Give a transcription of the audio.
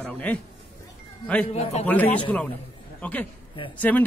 आउने है, है भोलिदेखि स्कुल आउने। ओके, 7।